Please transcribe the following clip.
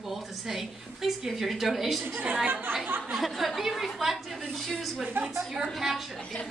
To say, please give your donation to United Way. But be reflective and choose what meets your passion.